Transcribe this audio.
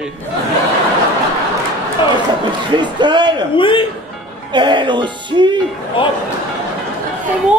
Elle s'appelle Christelle? Oui. Elle aussi? Oh. C'est bon.